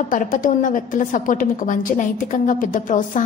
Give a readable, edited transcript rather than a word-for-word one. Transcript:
పరపతి ఉన్న వ్యక్తుల సపోర్టు మీకు మంచి నైతికంగా పెద్ద ప్రోత్సాహం.